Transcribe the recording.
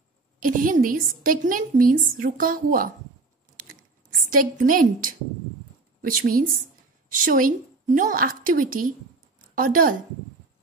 In Hindi, stagnant means ruka hua. Stagnant, which means showing no activity or dull.